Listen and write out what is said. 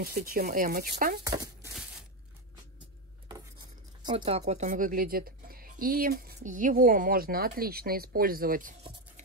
Чем эмочка. Вот так вот он выглядит. И его можно отлично использовать.